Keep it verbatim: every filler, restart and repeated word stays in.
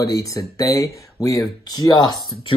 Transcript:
Today we have just.